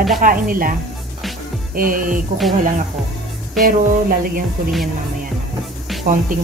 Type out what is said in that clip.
Kada kain nila, eh, kukuha lang ako. Pero lalagyan ko rin yan mamaya na konting.